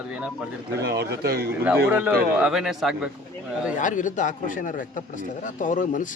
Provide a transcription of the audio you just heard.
ಏನಾದ್ರು ಬರ್ದಿರ್ತಾರೆ. ಅವ್ರ ಜೊತೆ ಇಲ್ಲ, ಊರಲ್ಲೂ ಅವೇರ್ನೆಸ್ ಆಗಬೇಕು. ಅದು ಯಾರ ವಿರುದ್ಧ ಆಕ್ರೋಶ ಏನಾದ್ರು ವ್ಯಕ್ತಪಡಿಸ್ತಾ ಇದಾರೆ ಅಥವಾ ಅವರ ಮನಸ್ಸು?